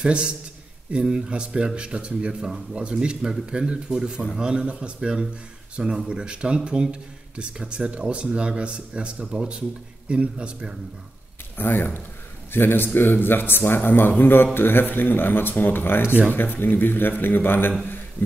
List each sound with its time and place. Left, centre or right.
0.0 s speech: centre
11.5 s a man's voice: left